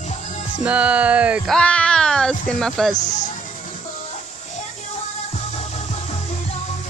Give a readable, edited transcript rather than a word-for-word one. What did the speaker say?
Smoke! Ah, it's in my face.